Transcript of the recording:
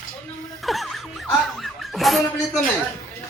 Ah, ano na palitan eh?